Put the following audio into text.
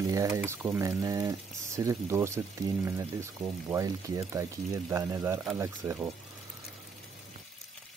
लिया है। इसको मैंने सिर्फ 2 से 3 मिनट इसको बॉईल किया ताकि ये दानेदार अलग से हो।